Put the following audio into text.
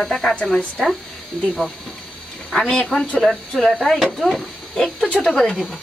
কাঁচামরিচটা দিব। আমি এখন চুলাটা একটু একটু ছোট করে দিব।